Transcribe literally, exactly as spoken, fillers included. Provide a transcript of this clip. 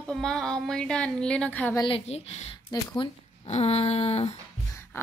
ମା ଆଉ ମୁଇଁ ଏଇଟା ଆଣିଲି ନା ଖାଇବାର୍ ଲାଗି। ଦେଖୁନ୍।